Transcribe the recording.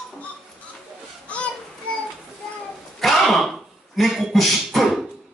Kama ni kukushukuru.